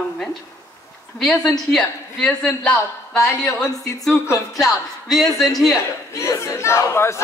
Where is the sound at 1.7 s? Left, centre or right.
Centre.